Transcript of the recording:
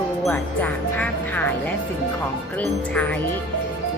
รัวจากภาพถ่ายและสิ่งของเครื่องใช้